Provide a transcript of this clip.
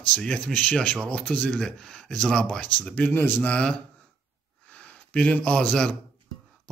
72 yaş var, 30 ildir icra başçısıdır. Birini özünə, birin Azər.